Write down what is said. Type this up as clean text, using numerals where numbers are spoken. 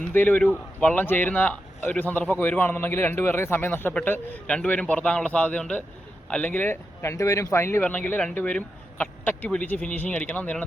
എന്തെങ്കിലും ഒരു വള്ളം ചേരുന്ന ഒരു സന്ദർഭമൊക്കെ വരുവാണെന്നുണ്ടെങ്കിൽ രണ്ടുപേരുടെയും സമയം നഷ്ടപ്പെട്ട് രണ്ടുപേരും പുറത്താകാനുള്ള സാധ്യതയുണ്ട്. അല്ലെങ്കിൽ രണ്ടുപേരും ഫൈനലിൽ വരണമെങ്കിൽ രണ്ടുപേരും കട്ടയ്ക്ക് പിടിച്ച് ഫിനിഷിങ് അടിക്കണം.